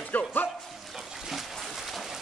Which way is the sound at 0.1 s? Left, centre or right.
Left.